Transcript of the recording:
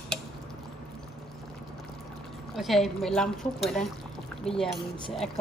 Ok, 15 phút rồi đó. Bây giờ mình sẽ.